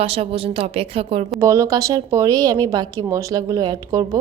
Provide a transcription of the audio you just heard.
আসা পর্যন্ত অপেক্ষা করব। বলক আসার পরেই আমি বাকি মশলাগুলো অ্যাড করব।